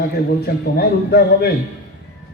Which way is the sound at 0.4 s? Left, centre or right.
Left.